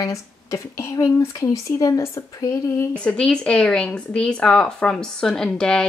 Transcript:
Different earrings, can you see them? They're so pretty. So these earrings, these are from Sunanday.